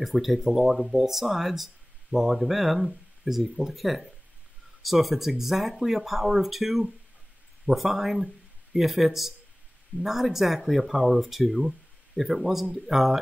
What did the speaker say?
If we take the log of both sides, log of n is equal to k. So if it's exactly a power of 2, we're fine. If it's not exactly a power of 2, if it wasn't